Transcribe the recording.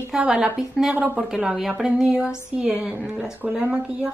Utilizaba lápiz negro porque lo había aprendido así en la escuela de maquillaje.